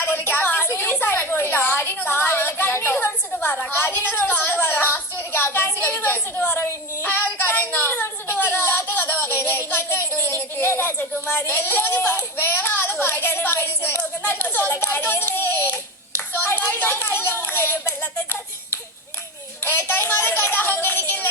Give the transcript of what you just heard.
Captaincy group കണ്ടില്ല. ആര്യനൊന്നും കാണത്തില്ല കണ്ണീര് തുടച്ചിട്ട് പറ, കണ്ണീര് തുടച്ചിട്ട് പറ. ലാസ്റ്റ് ഒരു ക്യാപ്റ്റൻസി കളിക്കാൻ. കണ്ണീര് തുടച്ചിട്ട് പറ വിന്നി. അയാൾ കരയുന്ന. കണ്ണീര് തുടച്ചിട്ട് പറ. ഇല്ലാത്ത കഥ പറയുന്നേ. കണ്ണു കണ്ടു നിനക്ക്. രാജകുമാരി. എല്ലാവരും വേറെ ആള് പാടിയത് പാടുന്നത്. പോകുന്ന നിനക്ക് സ്വന്തമായിട്ടൊന്നുമില്ലേ? സ്വന്തമായിട്ടൊന്നുമില്ല മോളെ. വെള്ളത്തെ ഏട്ടായിമാരെ കണ്ട് അഹങ്കരിക്കില്ലേ?